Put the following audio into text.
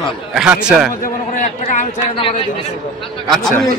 আচ্ছা। মনে করো 1 টাকা আমি 4 আনা বাড়াই দিচ্ছি। আচ্ছা।